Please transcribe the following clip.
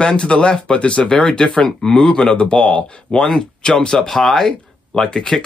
bend to the left, but there's a very different movement of the ball. One jumps up high, like a kick.